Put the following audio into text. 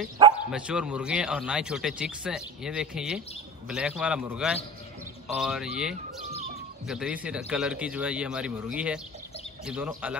Mature मुर्गे हैं और ना ही छोटे चिक्स हैं। ये देखें, ये ब्लैक वाला मुर्गा है और ये गदरी से कलर की जो है ये हमारी मुर्गी है। ये दोनों अलग।